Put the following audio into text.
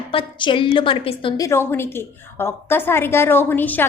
చెల్లు అనిపిస్తుంది రోహిణికి. ఒక్కసారిగా రోహిణి.